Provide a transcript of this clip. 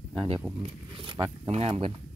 เดี๋ยวผมปักงามๆ กัน